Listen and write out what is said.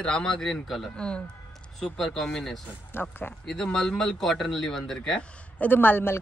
Rama green colour. Super combination. Okay. ಇದು mulmul cotton ಅಲ್ಲಿ வந்திருக்கேன். ಇದು ಮಲ್ಮಲ್.